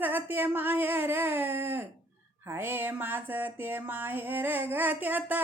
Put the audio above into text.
ते माहेर, हाय माझं ते माहेर ग त्यात.